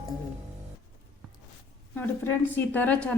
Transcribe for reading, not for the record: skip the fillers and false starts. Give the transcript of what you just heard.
ನೋಡಿ ಫ್ರೆಂಡ್ಸ್, ಈ ಥರ.